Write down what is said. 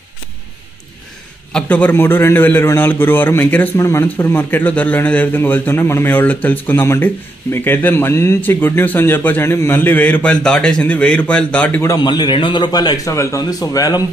October 3, 2024 గురువారం. Encourage మనం అనంతపురం మార్కెట్లో ధరలు అనేది ఏ విధంగా వెళ్తున్నాయి మనం ఎవరిలో తెలుసుకుందామండి. మీకైతే మంచి గుడ్ న్యూస్ అని చెప్పొచ్చు అండి. మళ్ళీ 1000 రూపాయలు దాటేసింది. 1000 రూపాయలు దాటి కూడా మళ్ళీ 200 రూపాయలు ఎక్స్ట్రా వెళ్తుంది. సో వేలం.